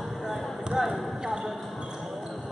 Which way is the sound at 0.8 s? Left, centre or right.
Centre.